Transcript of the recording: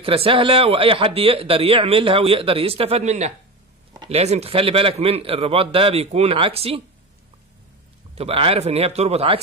فكرة سهلة وأي حد يقدر يعملها ويقدر يستفاد منها. لازم تخلي بالك من الرباط ده بيكون عكسي، تبقى عارف إن هي بتربط عكسي.